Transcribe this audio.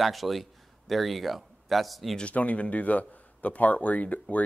Actually, there you go. You just don't even do the part where you